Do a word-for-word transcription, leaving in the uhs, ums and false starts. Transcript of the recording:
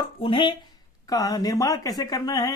उन्हें का निर्माण कैसे करना है।